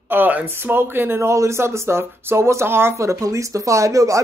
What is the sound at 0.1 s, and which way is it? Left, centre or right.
Speech, right.